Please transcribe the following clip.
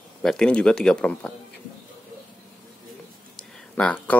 Berarti ini juga 3/4. Nah, kalau